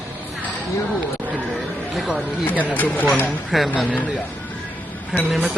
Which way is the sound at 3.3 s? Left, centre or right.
Centre.